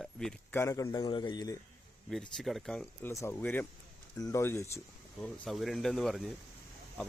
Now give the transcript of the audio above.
വിരിക്കാനൊക്കെ ഉണ്ടെങ്കിൽ കയ്യിൽ വിരിച്ച് കിടക്കാനുള്ള സൗകര്യം ഉണ്ടോ എന്ന് ചോദിച്ചു. അപ്പോൾ സൗകര്യം ഉണ്ടെന്ന് പറഞ്ഞ്. അപ്പോൾ